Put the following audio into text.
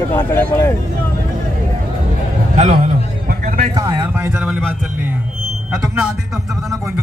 Hello hello Pankaj भाई कहाँ है यार, भाईचारे वाली बात चल रही है यार, तुमने आते ही तो हमसे बताना कौन।